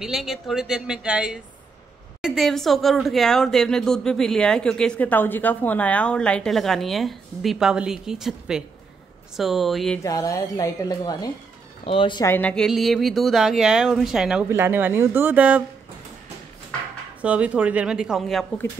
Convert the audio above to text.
मिलेंगे थोड़ी देर में गाइस। देव सोकर उठ गया है और देव ने दूध भी पी लिया है क्योंकि इसके ताऊ जी का फ़ोन आया और लाइटें लगानी है दीपावली की छत पे। सो ये जा रहा है लाइटें लगवाने। और शाइना के लिए भी दूध आ गया है और मैं शाइना को पिलाने वाली हूँ दूध अब। सो अभी थोड़ी देर में दिखाऊंगी आपको कितना।